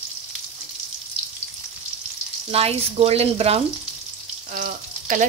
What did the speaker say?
Nice golden brown colour.